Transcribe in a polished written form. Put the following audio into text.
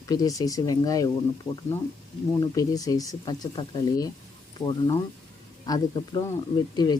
பெரிய சைஸு வெங்காயம் ஒன்று போடணும். 3 பெரிய சைஸு பச்சை தக்காளியை போடணும். அதுக்கப்புறம் வெட்டி.